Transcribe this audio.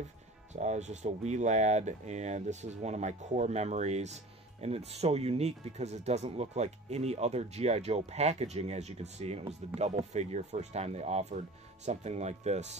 So I was just a wee lad, and this is one of my core memories. And it's so unique because it doesn't look like any other G.I. Joe packaging, as you can see. And it was the double figure, first time they offered something like this.